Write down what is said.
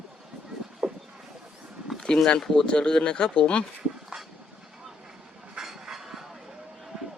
ทีมงานโพเจริญนะครับผม